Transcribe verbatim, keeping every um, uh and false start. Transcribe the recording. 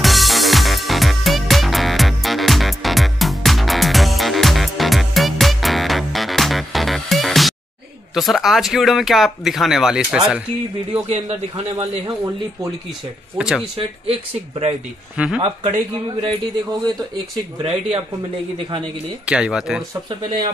तो सर आज की वीडियो में क्या आप दिखाने वाले स्पेशल? आज की वीडियो के अंदर दिखाने वाले हैं ओनली पोलकी सेट। अच्छा, पोलकी सेट एक से एक वैरायटी, हम्म हम्म, आप कड़े की भी वैरायटी देखोगे तो एक से एक वैरायटी आपको मिलेगी दिखाने के लिए। क्या ही बात है। और सबसे पहले यहाँ।